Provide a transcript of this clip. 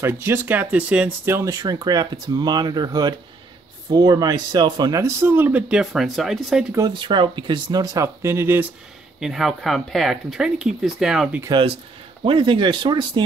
I just got this in, still in the shrink wrap. It's a monitor hood for my cell phone. Now this is a little bit different, so I decided to go this route because notice how thin it is and how compact. I'm trying to keep this down because one of the things I sort of